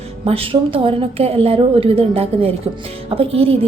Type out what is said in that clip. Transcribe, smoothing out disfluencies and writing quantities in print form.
Mushroom തോരനൊക്കെ എല്ലാവരും ഒരുവിധം ഉണ്ടാക്കുന്നതായിരിക്കും. അപ്പോൾ ഈ രീതിയിൽ.